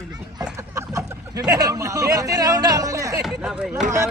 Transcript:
ફેરથી round. ના ભાઈ, એવું ના.